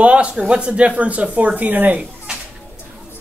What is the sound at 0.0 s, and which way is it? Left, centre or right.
Speech, right.